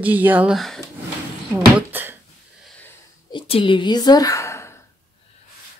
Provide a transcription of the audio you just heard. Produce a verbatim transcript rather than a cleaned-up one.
Одеяло. Вот. И телевизор.